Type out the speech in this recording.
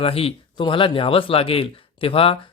नाही, तुम्हाला न्यावंच लागेल. तेव्हा.